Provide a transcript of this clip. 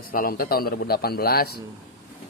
Slalom teh tahun 2018.